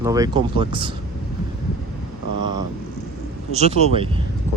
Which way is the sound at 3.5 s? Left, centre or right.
Centre.